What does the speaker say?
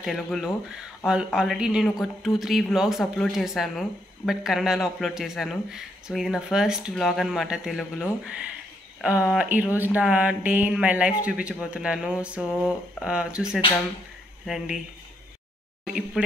తెలుగులో. ఆల్రెడీ నేను ఒక 2-3 వ్లాగ్స్ అప్లోడ్ చేశాను, బట్ కన్నడలో అప్లోడ్ చేశాను. సో ఇది నా ఫస్ట్ వ్లాగ్ అనమాట తెలుగులో. ఈరోజు నా day in my life చూపించబోతున్నాను. సో చూసేద్దాం రండి. ఇప్పుడే.